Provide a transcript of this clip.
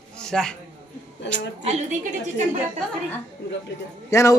Shah. ಏನವು?